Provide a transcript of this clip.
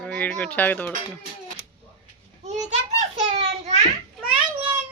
వీడికి వచ్చి ఆగుతూ పడుతున్నాం.